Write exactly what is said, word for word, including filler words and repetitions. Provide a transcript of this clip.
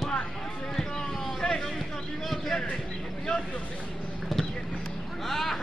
Seis, siete, ocho.